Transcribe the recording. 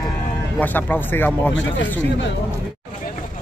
Vou mostrar pra vocês o movimento aqui suíno.